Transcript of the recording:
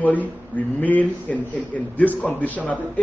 remain in this condition that it